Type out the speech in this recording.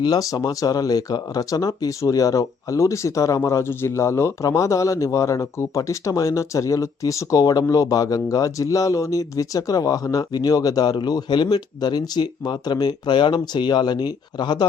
జిల్లా సమాచార లేఖ. రచన పి సూర్యారావు. అల్లూరి సీతారామరాజు జిల్లాలో ప్రమాదాల నివారణకు పటిష్టమైన చర్యలు తీసుకోవడంలో భాగంగా జిల్లాలోని ద్విచక్ర వాహన వినియోగదారులు హెల్మెట్ ధరించి మాత్రమే ప్రయాణం చేయాలని, రహదారి.